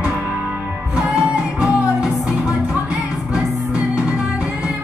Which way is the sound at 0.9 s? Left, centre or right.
Centre.